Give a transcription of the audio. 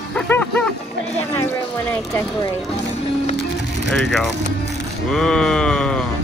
Put it in my room when I decorate. There you go. Whoa.